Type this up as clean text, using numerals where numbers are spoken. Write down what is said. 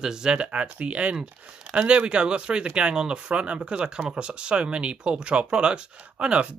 The Z at the end. And there we go, we've got three of the gang on the front, and because I come across so many Paw Patrol products, I know